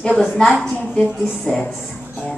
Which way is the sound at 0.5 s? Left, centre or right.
Centre.